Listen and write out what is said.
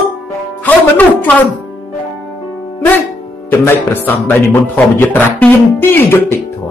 ហើយមនុស្សច្រើននេះ។ ចំណែកព្រះសង្ឃដែលនិមន្តធម្មយាត្រាទាមទារយុត្តិធម៌។